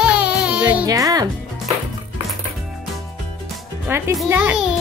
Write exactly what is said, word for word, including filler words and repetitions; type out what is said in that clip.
Good job. What is that?